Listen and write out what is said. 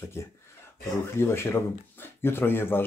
Takie ruchliwe się robią. Jutro je